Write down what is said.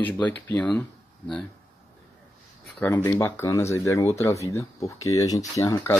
Black Piano, né? Ficaram bem bacanas aí, deram outra vida, porque a gente tinha arrancado.